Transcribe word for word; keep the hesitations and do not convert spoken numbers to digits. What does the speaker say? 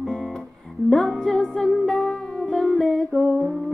Not just another nickel.